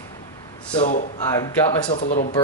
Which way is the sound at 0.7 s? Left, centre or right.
Left.